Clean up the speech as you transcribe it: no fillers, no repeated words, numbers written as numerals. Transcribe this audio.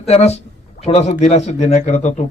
त्यांना थोडासा दिलासा देण्याकरता तो.